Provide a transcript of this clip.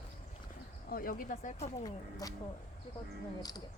여기다 셀카봉 넣고 찍어주면 예쁘겠다.